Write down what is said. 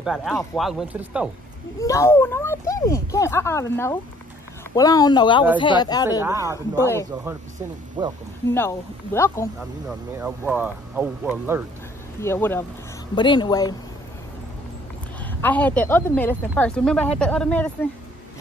About an hour before I went to the store. No, I didn't. Cam, I ought to know. Well, I don't know. I was half out of it. I was 100% welcome. No, welcome. I mean, you know what I mean? Alert. Yeah, whatever. But anyway, I had that other medicine first. Remember I had that other medicine?